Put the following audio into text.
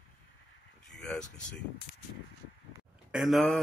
As you guys can see. And